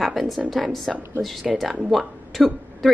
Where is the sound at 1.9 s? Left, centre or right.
Centre.